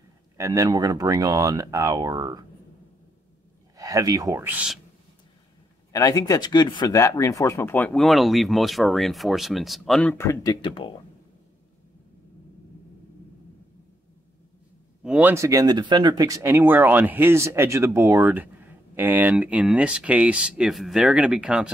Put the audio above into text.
And then we're going to bring on our heavy horse. And I think that's good for that reinforcement point. We want to leave most of our reinforcements unpredictable. Once again, the defender picks anywhere on his edge of the board. And in this case, if they're going to be concentrating